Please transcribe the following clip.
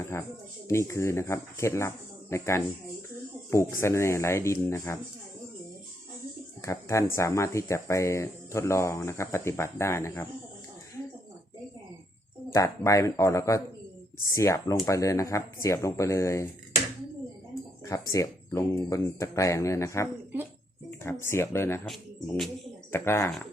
นะครับ นี่คือนะครับเคล็ดลับในการ ปลูกสะระแหน่ไร้ดินนะครับ ครับท่านสามารถที่จะไปทดลองนะครับ ปฏิบัติได้นะครับ ตัดใบมันออกแล้วก็ เสียบลงไปเลยนะครับ เสียบลงไปเลย ครับเสียบลงบนตะแกรงเลยนะครับ ครับเสียบเลยนะครับลงตะกร้า